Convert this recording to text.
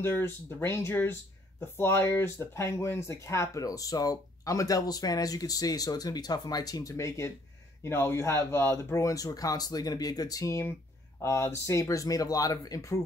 The Rangers, the Flyers, the Penguins, the Capitals. So I'm a Devils fan, as you can see, so it's going to be tough for my team to make it. You know, you have the Bruins, who are constantly going to be a good team. The Sabres made a lot of improvements.